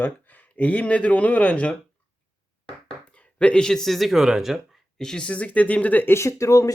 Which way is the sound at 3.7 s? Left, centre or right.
Centre.